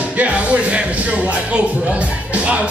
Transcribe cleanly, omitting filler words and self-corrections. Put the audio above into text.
Yeah, I wish I had a show like Oprah. I